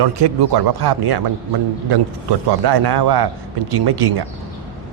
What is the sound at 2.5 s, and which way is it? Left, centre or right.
A man's voice, right.